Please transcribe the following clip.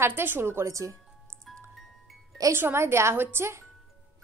ছাড়তে শুরু করেছে। এই সময় দেয়া হচ্ছে।